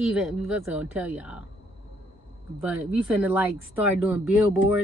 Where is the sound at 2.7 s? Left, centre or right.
Centre.